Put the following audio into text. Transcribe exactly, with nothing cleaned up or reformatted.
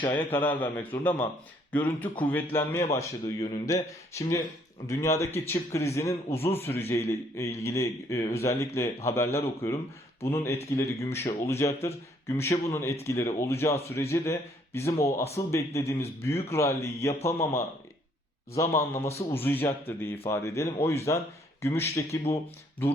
Aşağıya karar vermek zorunda ama görüntü kuvvetlenmeye başladığı yönünde. Şimdi dünyadaki çip krizinin uzun süreceğiyle ilgili özellikle haberler okuyorum. Bunun etkileri gümüşe olacaktır. Gümüşe bunun etkileri olacağı sürece de bizim o asıl beklediğimiz büyük rally yapamama zamanlaması uzayacaktır diye ifade edelim. O yüzden gümüşteki bu